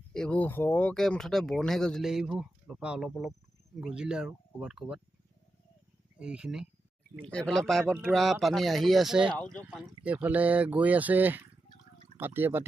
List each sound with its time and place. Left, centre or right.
0.1 s speech: centre
6.1 s speech: centre